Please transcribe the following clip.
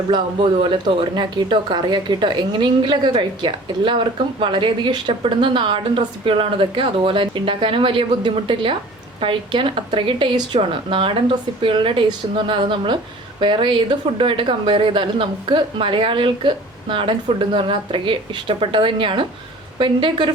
ആകുമ്പോൾ ഇതുപോലെ തോരനാക്കിയിട്ടോ കറിയാക്കിയിട്ടോ എങ്ങനെയെങ്കിലുമൊക്കെ കഴിക്കുക. എല്ലാവർക്കും വളരെയധികം ഇഷ്ടപ്പെടുന്ന നാടൻ റെസിപ്പികളാണ് ഇതൊക്കെ. അതുപോലെ ഉണ്ടാക്കാനും വലിയ ബുദ്ധിമുട്ടില്ല, കഴിക്കാൻ അത്രയ്ക്ക് ടേസ്റ്റുമാണ്. നാടൻ റെസിപ്പികളുടെ ടേസ്റ്റ് എന്ന് പറഞ്ഞാൽ അത് നമ്മൾ വേറെ ഏത് ഫുഡുമായിട്ട് കമ്പയർ ചെയ്താലും നമുക്ക് മലയാളികൾക്ക് നാടൻ ഫുഡ് എന്ന് പറഞ്ഞാൽ അത്രയ്ക്ക് ഇഷ്ടപ്പെട്ടത് തന്നെയാണ്. അപ്പോൾ എന്റെയൊക്കെ ഒരു